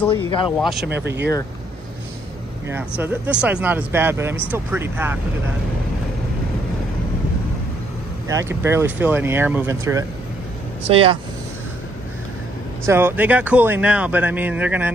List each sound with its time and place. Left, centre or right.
0.6 s speech: centre
0.8 s speech: right
2.7 s speech: centre
8.3 s speech: centre
10.9 s speech: right
12.8 s speech: centre